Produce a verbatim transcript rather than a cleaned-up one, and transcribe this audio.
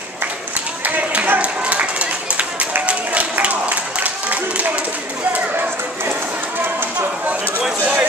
Two points white.